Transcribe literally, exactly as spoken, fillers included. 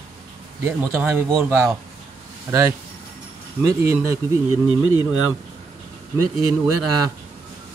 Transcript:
Điện một trăm hai mươi vôn vào. Ở đây Made in, đây quý vị nhìn, nhìn made in của em, made in u ét a.